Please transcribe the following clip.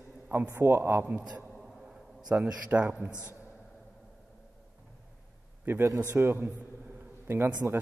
Am Vorabend seines Sterbens. Wir werden es hören, den ganzen Rest.